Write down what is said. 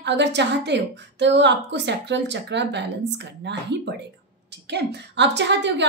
अगर चाहते हो तो आपको सैक्रल चक्रा बैलेंस करना ही पड़ेगा, ठीक है। आप चाहते हो कि